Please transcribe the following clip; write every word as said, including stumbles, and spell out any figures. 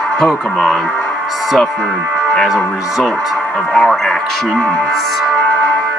Pokemon suffered as a result of our actions.